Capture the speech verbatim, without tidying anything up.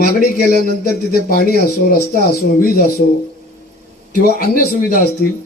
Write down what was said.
मागणी केल्यानंतर तिथे पाणी असो, रस्ता असो, वीज असो किंवा अन्य सुविधा असतील.